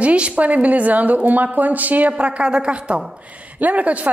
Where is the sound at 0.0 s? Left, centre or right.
Right.